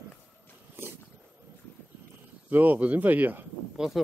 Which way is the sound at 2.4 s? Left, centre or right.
Right.